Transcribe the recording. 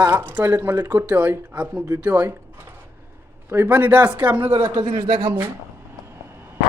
Toilet ময়লেট করতে হয়, হাত মুখ ধুইতে হয়। তো এই পানিটা আজকে আপনাদের একটা জিনিস দেখামু।